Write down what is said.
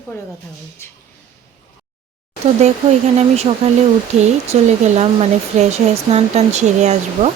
পরে কথা বলছি। তো দেখো এখানে আমি সকালে উঠেই চলে গেলাম, মানে ফ্রেশ হয়ে স্নান টান সেরে আসবো।